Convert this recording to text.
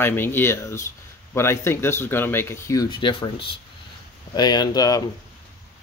Timing is, but I think this is going to make a huge difference. And